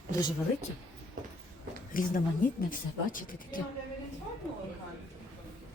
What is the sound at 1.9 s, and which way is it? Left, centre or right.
Speech, left.